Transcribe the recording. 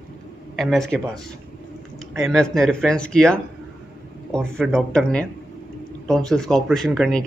MS के पास। MS ने reference किया और फिर डॉक्टर ने टॉन्सिल्स का ऑपरेशन करने।